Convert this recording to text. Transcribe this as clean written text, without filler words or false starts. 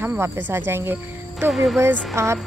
हम वापस आ जाएंगे। तो व्यूवर्स, आप